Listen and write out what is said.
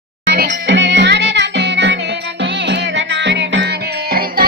நானே நானே நானே நன்னே நானே நானே.